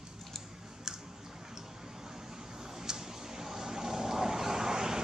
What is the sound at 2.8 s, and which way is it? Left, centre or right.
Vehicle, centre.